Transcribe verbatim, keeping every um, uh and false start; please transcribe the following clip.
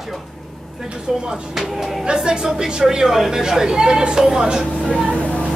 Thank you so much. Let's take some picture here on the match table. Thank you so much.